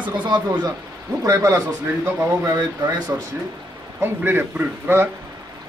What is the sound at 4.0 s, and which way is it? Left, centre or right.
Speech, right.